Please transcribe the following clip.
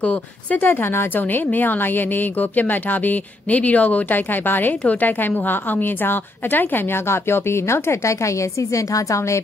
ခု စစ်တပ်ဌာနချုပ်နဲ့ မင်းအောင်လှိုင်ရဲ့နေအိမ်ကို ပစ်မှတ်ထားပြီး နေပြည်တော်ကို တိုက်ခိုက်ပါတယ်။ ထိုတိုက်ခိုက်မှုဟာ အောင်မြင်ကြောင်း အတိုက်ခံများကပြောပြီး နောက်ထပ်တိုက်ခိုက်ရန်စီစဉ်ထားကြောင်းလည်း